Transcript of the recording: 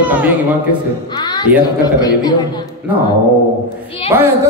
También igual que ese. Y ya nunca te revivió. No. Vaya, entonces.